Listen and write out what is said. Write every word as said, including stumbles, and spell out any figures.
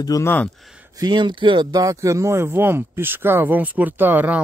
De un an. Fiindcă dacă noi vom pișca, vom scurta